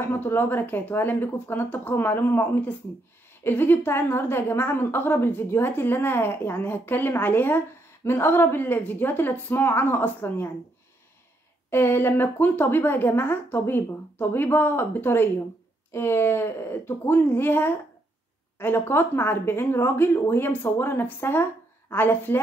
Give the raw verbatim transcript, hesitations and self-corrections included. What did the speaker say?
ورحمة الله وبركاته. أهلا بكم في قناة طبخه ومعلومه مع ام تسنيم. الفيديو بتاع النهارده يا جماعة من أغرب الفيديوهات اللي أنا يعني هتكلم عليها، من أغرب الفيديوهات اللي هتسمعوا عنها أصلا. يعني آه لما تكون طبيبه يا جماعة، طبيبه طبيبه بيطريه، آه تكون ليها علاقات مع أربعين راجل وهي مصوره نفسها على فلاش.